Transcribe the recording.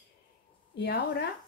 Y ahora